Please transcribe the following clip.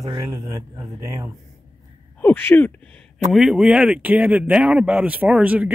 Other end of the dam. Oh shoot. And we had it canted down about as far as it